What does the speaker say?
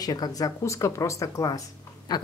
Вообще, как закуска, просто класс.